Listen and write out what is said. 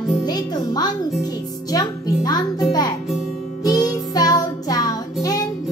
Little monkeys jumping on the bed. He fell down and